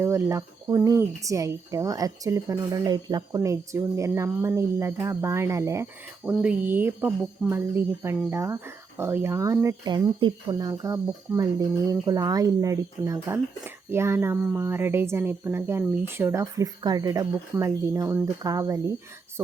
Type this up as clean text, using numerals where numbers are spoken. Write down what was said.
ಲಕ್ಕುನೇ ಇಜ್ಜಿ ಐಟ್. ಆಕ್ಚುಲಿ ಪನೊಡಂಡ ಐಟ್ ಲಕ್ಕುನೆ ಇಜ್ಜಿ. ಉಂದು ಎನ್ನ ಅಮ್ಮನ ಇಲ್ಲದ ಬಾಣಲೆ. ಉಂದು ಏಪ ಬುಕ್ ಮಲ್ದಿನಿ ಪಂಡ ಯಾನ್ 10th ಇಪ್ಪುನಗ ಬುಕ್ ಮಲ್ದಿನಿ. ಎಂಕುಲು ಆ ಇಲ್ಲಡ್ ಇಪ್ಪುನಗ ಯಾನ್ ಅಮ್ಮ ರಡ್ಡೇ ಜನ ಇಪ್ಪುನಗ ಯಾನ್ ಮೀಶೋಡ ಫ್ಲಿಪ್ಕಾರ್ಟ್ಡ ಬುಕ್ ಮಲ್ದಿನ ಉಂದು ಕಾವಲಿ. ಸೊ.